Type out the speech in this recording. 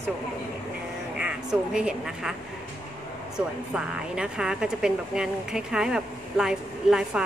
ซูมนิดนึงซูมให้เห็นนะคะ ส่วนสายนะคะก็จะเป็นแบบงานคล้ายๆแบบลายไฟ